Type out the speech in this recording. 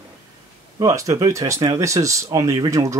Right, it's the boot test now. This is on the original